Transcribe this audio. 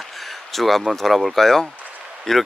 쭉 한번 돌아볼까요? 이렇게.